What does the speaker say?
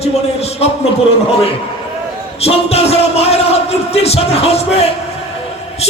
জীবনের স্বপ্ন পূরণ হবে। সন্তান হারা মায়েরা তৃপ্তির সাথে হাসবে।